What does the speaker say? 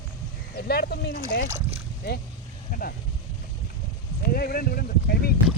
എല്ലായിടത്തും മീനുണ്ടേ. കണ്ടാ? ഇവിടെ ഉണ്ട്, ഇവിടെ ഉണ്ട് കരിമീൻ.